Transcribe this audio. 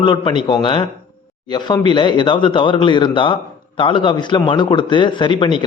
Download பண்ணிக்கோங்க. எஃப்எம்பியில் ஏதாவது தவறுகள் இருந்தால் தாலுகா ஆஃபீஸில் மனு கொடுத்து சரி பண்ணிக்கலாம்.